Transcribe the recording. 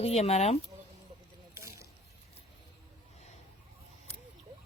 பெரிய மரம்.